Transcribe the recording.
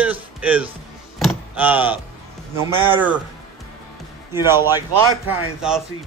This is, no matter, you know, like a lot of times I'll see